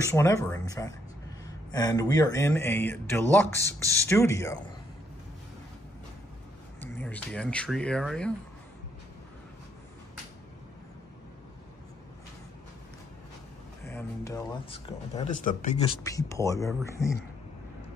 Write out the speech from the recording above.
First one ever, in fact. And we are in a deluxe studio. And here's the entry area. And let's go. That is the biggest peephole I've ever seen.